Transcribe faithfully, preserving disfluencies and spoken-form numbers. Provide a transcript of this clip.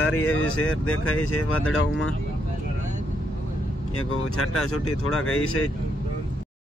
સારી એવી શેર દેખાય છે વાદળાઓમાં. એક છાટા છૂટી થોડાક છે.